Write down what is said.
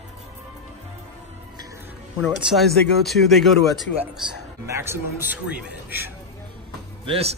Wonder what size they go to. They go to a 2X. Maximum Screamage. This